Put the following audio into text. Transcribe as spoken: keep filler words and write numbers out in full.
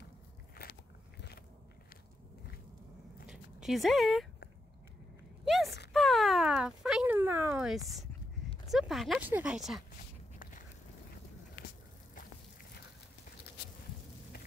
Giselle! Ja, super! Feine Maus! Super, lauf schnell weiter.